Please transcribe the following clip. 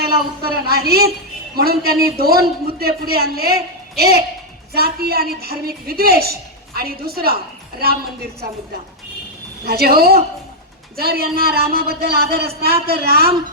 उत्तर नाहीत, म्हणून त्यांनी दोन मुद्दे पुढे आणले. एक जाती आणि धार्मिक विद्वेष आणि दुसरा राम मंदिरचा मुद्दा. राजे हो, जर यांना रामाबद्दल आदर असता तर राम.